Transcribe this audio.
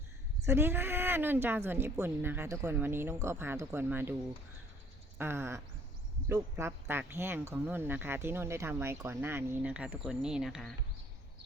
สวัสดีค่ะนุ่นจาสวนญี่ปุ่นนะคะ ทุกคนวันนี้นุ่นก็พาทุกคนมาดู ลูกพลับตากแห้งของนุ่นนะคะ ที่นุ่นได้ทำไว้ก่อนหน้านี้นะคะ ทุกคนนี่นะคะ